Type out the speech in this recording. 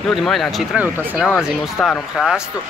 Ljudi moji, znači trenutno se nalazimo u Starom Hrastu.